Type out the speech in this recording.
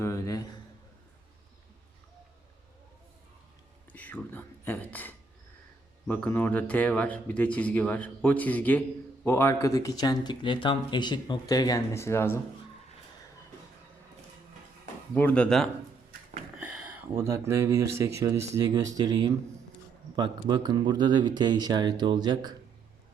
Böyle. Şuradan. Evet. Bakın orada T var. Bir de çizgi var. O çizgi o arkadaki çentikle tam eşit noktaya gelmesi lazım. Burada da odaklayabilirsek şöyle size göstereyim. Bakın burada da bir T işareti olacak.